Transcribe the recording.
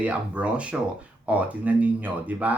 Ambrosio. O, tingnan ninyo, di ba?